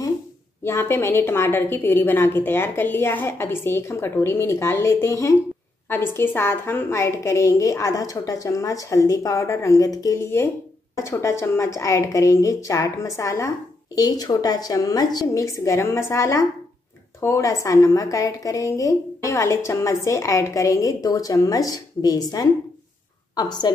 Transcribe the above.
यहाँ पे मैंने टमाटर की प्यूरी बना के तैयार कर लिया है। अब इसे एक हम कटोरी में निकाल लेते हैं। अब इसके साथ हम ऐड करेंगे आधा छोटा चम्मच हल्दी पाउडर रंगत के लिए, आधा छोटा चम्मच ऐड करेंगे चाट मसाला, एक छोटा चम्मच मिक्स गरम मसाला, थोड़ा सा नमक ऐड करेंगे। वाले चम्मच से ऐड करेंगे 2 चम्मच बेसन। अब सब।